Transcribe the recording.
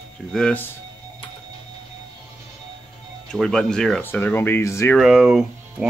Do this. Joy button 0. So they're going to be 0, 1,